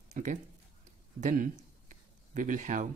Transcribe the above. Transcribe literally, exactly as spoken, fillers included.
Okay, then we will have.